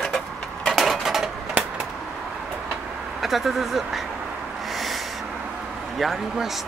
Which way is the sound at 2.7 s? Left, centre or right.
Centre.